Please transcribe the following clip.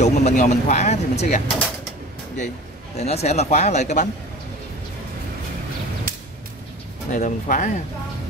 Dụ mà mình ngồi mình khóa thì mình sẽ gặt gì thì nó sẽ là khóa lại cái bánh này là mình khóa nha.